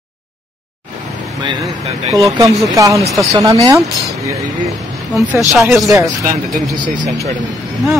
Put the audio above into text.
Colocamos o carro no estacionamento. Vamos fechar a reserva. Não.